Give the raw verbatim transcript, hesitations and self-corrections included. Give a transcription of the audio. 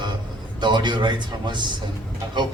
The audio rights from us, and I hope.